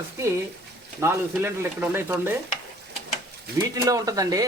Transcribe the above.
4 సిలిండర్లు ఇక్కడ ఉన్నాయి చూడండి. వీటిల్లో ఉంటుందండి.